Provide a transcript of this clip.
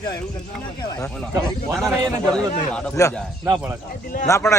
ના પડે. ના પડાય.